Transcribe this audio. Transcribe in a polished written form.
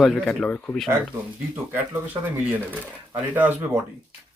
আসবে ক্যাটালগের, খুবই সুন্দর। একদম ডিটো ক্যাটলগের সাথে মিলিয়ে নেবে। আর এটা আসবে বডি।